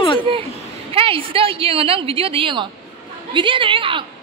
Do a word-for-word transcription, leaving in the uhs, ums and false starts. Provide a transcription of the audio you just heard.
ꯍꯦ, ꯁꯤꯗ ꯌꯦꯡꯉꯣ, ꯅꯪ ꯚꯤꯗꯤꯑꯣꯗ ꯌꯦꯡꯉꯣ, ꯚꯤꯗꯤꯑꯣꯗ ꯌꯦꯡꯉꯣ.